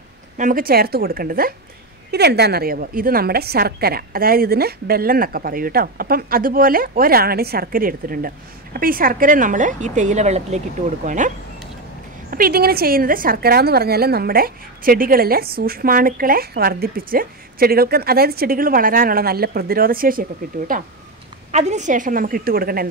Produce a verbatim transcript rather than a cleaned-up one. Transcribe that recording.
നമുക്ക് ചേർത്ത് കൊടുക്കേണ്ടത് ഇതെന്താണെന്നറിയാമോ? ഇത് നമ്മുടെ ശർക്കര, അതായത് ഇതിന് വെല്ലം എന്നൊക്കെ പറയും കേട്ടോ. അപ്പം അതുപോലെ ഒരാണി ശർക്കര എടുത്തിട്ടുണ്ട്. അപ്പം ഈ ശർക്കര നമ്മൾ ഈ തേയില വെള്ളത്തിലേക്ക് ഇട്ട് കൊടുക്കുവാണ്. അപ്പം ഇതിങ്ങനെ ചെയ്യുന്നത് ശർക്കര എന്ന് പറഞ്ഞാൽ നമ്മുടെ ചെടികളിലെ സൂക്ഷ്മാണുക്കളെ വർദ്ധിപ്പിച്ച് ചെടികൾക്ക്, അതായത് ചെടികൾ വളരാനുള്ള നല്ല പ്രതിരോധശേഷിയൊക്കെ കിട്ടും കേട്ടോ. അതിനുശേഷം നമുക്ക് ഇട്ട് കൊടുക്കേണ്ട.